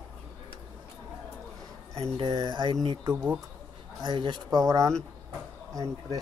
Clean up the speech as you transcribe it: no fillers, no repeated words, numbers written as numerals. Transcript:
And I need to boot. I just power on and press.